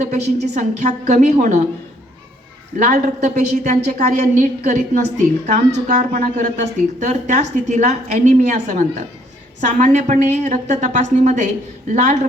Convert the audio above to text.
रक्तपेशींची संख्या कमी होणं, लाल रक्तपेशी त्यांचे कार्य नीट करीत नसतील, काम चुकारपणा करत असतील तर त्या स्थितीला ॲनिमिया असं म्हणतात. सामान्यपणे रक्त तपासणीमध्ये लाल